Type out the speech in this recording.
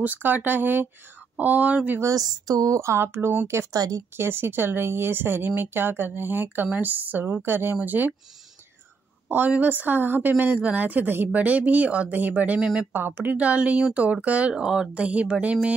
काटा है। और व्यूअर्स, तो आप लोगों की इफ्तारी कैसी चल रही है, सहरी में क्या कर रहे हैं, कमेंट्स ज़रूर करें मुझे। और व्यूअर्स, यहाँ पे मैंने बनाए थे दही बड़े भी, और दही बड़े में मैं पापड़ी डाल रही हूँ तोड़कर, और दही बड़े में।